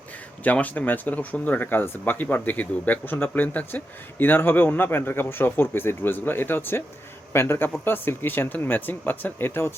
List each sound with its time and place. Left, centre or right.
0.4 s a man's voice: centre